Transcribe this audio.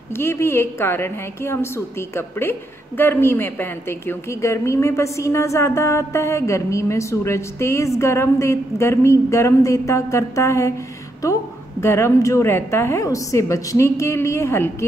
ये भी एक कारण है कि हम सूती कपड़े गर्मी में पहनते हैं, क्योंकि गर्मी में पसीना ज़्यादा आता है, गर्मी में सूरज तेज़ गर्मी गर्म देता करता है, तो गर्म जो रहता है उससे बचने के लिए हल्के।